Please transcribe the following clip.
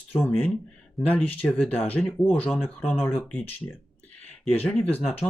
Strumień na liście wydarzeń ułożonych chronologicznie. Jeżeli wyznaczony